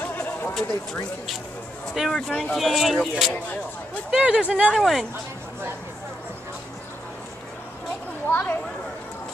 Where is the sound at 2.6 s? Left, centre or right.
Centre.